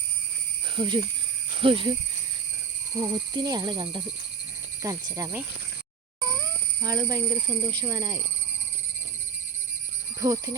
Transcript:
ഒരു ഒരു പോത്തിനെയാണ് കണ്ടത്. കാണിച്ചു തരാമേ. ആള് ഭയങ്കര സന്തോഷവാനായി. പോത്തിനെ.